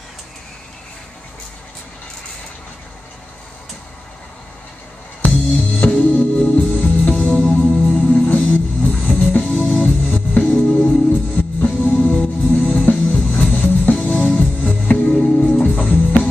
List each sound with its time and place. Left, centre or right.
5.3 s music: left